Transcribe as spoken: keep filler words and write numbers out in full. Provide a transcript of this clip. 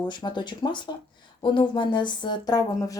Шматочок масла, воно в мене з травами вже.